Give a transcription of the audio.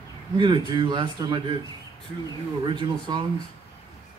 I'm gonna do, last time I did two new original songs.